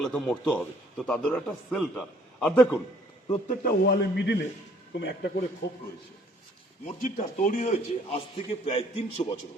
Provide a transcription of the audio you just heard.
তো মরতে হবে, তো তাদেরও একটা শেল্টার। আর দেখুন প্রত্যেকটা ওয়ালে মিডিলে এরকম একটা করে খোপ রয়েছে। মসজিদটা তৈরি হয়েছে আজ থেকে প্রায় 300 বছর।